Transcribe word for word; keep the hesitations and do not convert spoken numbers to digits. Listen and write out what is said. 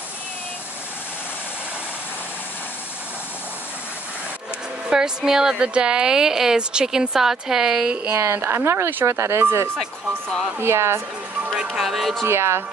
First meal of the day is chicken satay, and I'm not really sure what that is. It's like coleslaw. Yeah. Red cabbage. Yeah.